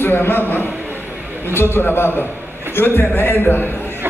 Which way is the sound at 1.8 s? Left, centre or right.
Left.